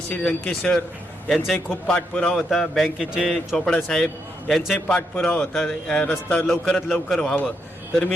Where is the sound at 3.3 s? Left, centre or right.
Centre.